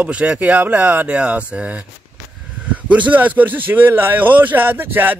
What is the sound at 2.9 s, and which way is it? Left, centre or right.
Speech, right.